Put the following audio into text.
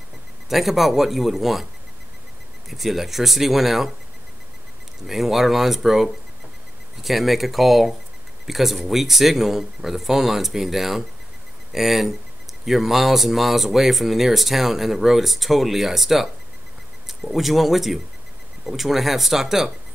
Think about what you would want if the electricity went out, the main water lines broke, you can't make a call because of a weak signal or the phone lines being down, and you're miles and miles away from the nearest town and the road is totally iced up. What would you want with you? What would you want to have stocked up?